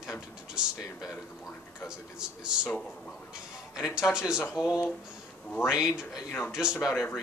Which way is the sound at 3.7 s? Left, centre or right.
Centre.